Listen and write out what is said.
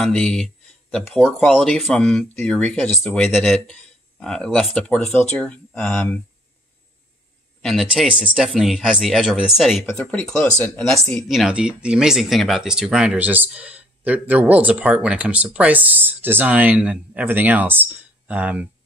On the pour quality from the Eureka, just the way that it left the portafilter, and the taste, it definitely has the edge over the Sette, but they're pretty close. And that's the, you know, the amazing thing about these two grinders is they're worlds apart when it comes to price, design, and everything else.